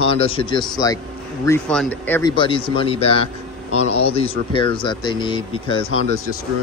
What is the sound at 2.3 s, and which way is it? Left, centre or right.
Speech, centre.